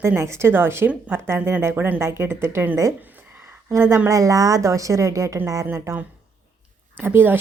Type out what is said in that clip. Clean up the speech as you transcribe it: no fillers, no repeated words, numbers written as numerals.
Next ദോശയും വർത്തമാനത്തിനിടയിൽ കൂടെ ഉണ്ടാക്കിയെടുത്തിട്ടുണ്ട്. അങ്ങനെ നമ്മളെല്ലാ ദോശയും റെഡി ആയിട്ടുണ്ടായിരുന്നു കേട്ടോ. അപ്പോൾ ഈ ദോശ.